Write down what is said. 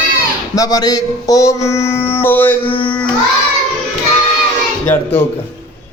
എന്നാ പറയും ഉമ്മുൻ. ഇനി അടുത്ത് നോക്ക.